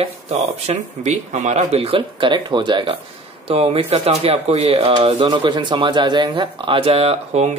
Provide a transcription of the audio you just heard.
तो option B हमारा बिल्कुल करेक्ट हो जाएगा। तो उम्मीद करता हूँ कि आपको ये दोनों क्वेश्चन समझ आ जाया होंगे।